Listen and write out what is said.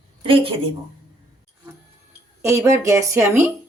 রেখে দেব। এইবার গ্যাসে আমি